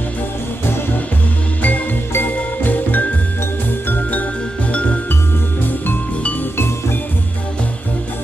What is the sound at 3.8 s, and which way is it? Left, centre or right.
Jingle, left.